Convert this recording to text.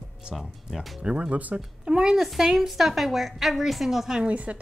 So yeah. Are you wearing lipstick? I'm wearing the same stuff I wear every single time we sit